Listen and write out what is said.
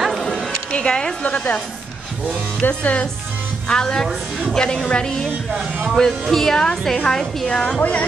Okay guys, look at this. This is Alex getting ready with Pia. Say hi, Pia. Oh yeah.